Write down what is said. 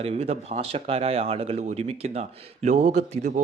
വിവിധ ഭാഷക്കാരായ ആളുകൾ ഒരുമിക്കുന്ന ലോകത്തിതുപോലെ.